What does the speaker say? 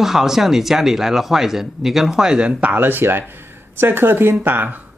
就好像你家里来了坏人，你跟坏人打了起来，在客厅打。